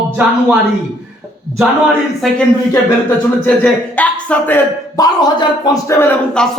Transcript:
জানুয়ারি, জানুয়ারির সেকেন্ড উইকে বেরোতে চলেছে যে একসাথে 12,000 কনস্টেবল এবং তার।